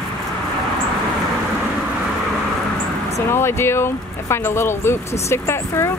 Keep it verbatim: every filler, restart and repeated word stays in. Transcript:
So now all I do, I find a little loop to stick that through.